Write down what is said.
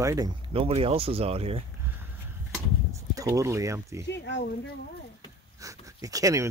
Fighting. Nobody else is out here. It's totally empty. Gee, I wonder why. You can't even.